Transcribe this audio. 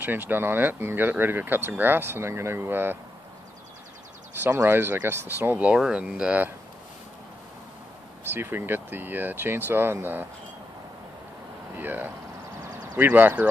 Change done on it and get it ready to cut some grass, and I'm going to summarize, I guess, the snowblower and see if we can get the chainsaw and the weed whacker.